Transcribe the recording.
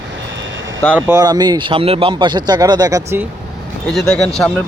তারপর আমি সামনের বাম পাশের চাকাটা দেখাচ্ছি। এই যে দেখেন সামনের।